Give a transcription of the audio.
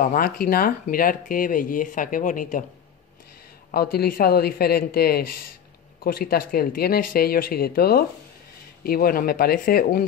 A máquina, mirad qué belleza, qué bonito. Ha utilizado diferentes cositas que él tiene, sellos y de todo. Y bueno, me parece un